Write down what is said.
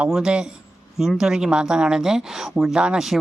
ಯಾವುದೇ ಹಿಂತಿರುಗಿ ಮಾತನಾಡದೆ ಉದ್ದಾನ.